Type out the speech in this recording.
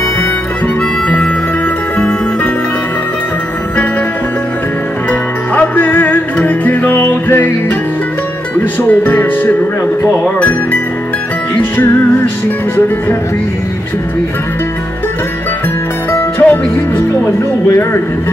I've been drinking all day with this old man sitting around the bar. He sure seems unhappy to me. He told me he was going nowhere and